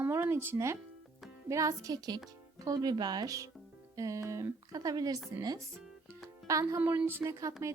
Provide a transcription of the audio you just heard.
Hamurun içine biraz kekik, pul biber katabilirsiniz. Ben hamurun içine katmayı